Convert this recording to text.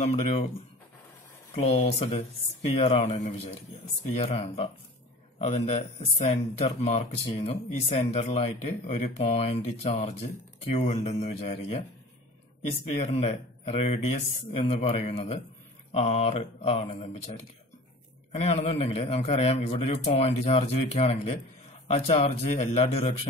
നമ്മുടെ ഒരു closed sphere ആണ് എന്ന് വിചാരിക്കുക. സ്ഫിയർ ആണ്, അതിന്റെ സെന്റർ മാർക്ക് ചെയ്യുന്നു. ഈ സെന്ററിലായിട്ട് ഒരു point charge Q ഉണ്ടെന്ന് വിചാരിക്കുക. ഈ സ്ഫിയറിന്റെ റേഡിയസ് എന്ന് പറയുന്നത് ആർ ആണെന്ന് വിചാരിക്കുക. അങ്ങനെയാണെന്നുണ്ടെങ്കിൽ നമുക്കറിയാം, ഇവിടെ ഒരു പോയിന്റ് ചാർജ് വെക്കുകയാണെങ്കിൽ ആ ചാർജ് എല്ലാ ഡിറക്ഷൻ